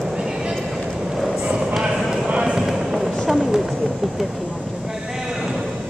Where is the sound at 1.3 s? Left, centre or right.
Centre.